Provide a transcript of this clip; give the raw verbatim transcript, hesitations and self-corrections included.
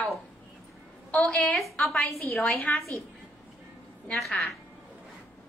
โอ เอส เอาไป สี่ร้อยห้าสิบ นะคะ